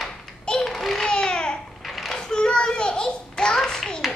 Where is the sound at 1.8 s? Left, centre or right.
Centre.